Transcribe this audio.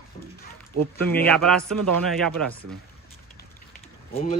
Оптом ga gapirasizmi, donaga gapirasizmi? 10.